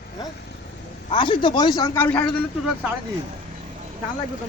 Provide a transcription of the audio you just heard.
হ্যাঁ? আসি তো বয়স, কাম সাড়ে দিলে তো সাড়ে দিন। না লাগবে তো।